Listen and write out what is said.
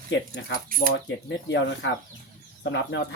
7นะครับว7เม็ดเดียวนะครับ สำหรับแนวทาง